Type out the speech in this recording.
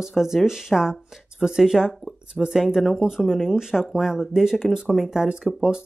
Fazer chá. Se você ainda não consumiu nenhum chá com ela, deixa aqui nos comentários que eu posso.